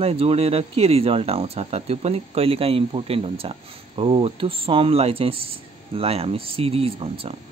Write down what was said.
जोडेर के रिजल्ट आउँछ त, त्यो पनि कहिलेकाहीँ इम्पोर्टेन्ट हुन्छ। हो, त्यो समलाई चाहिँ हामी सिरिज भन्छौँ।